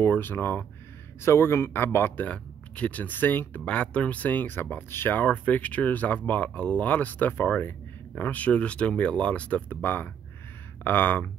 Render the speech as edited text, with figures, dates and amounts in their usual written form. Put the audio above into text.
And all. So I bought the kitchen sink, the bathroom sinks, I bought the shower fixtures. I've bought a lot of stuff already. Now, I'm sure there's still gonna be a lot of stuff to buy.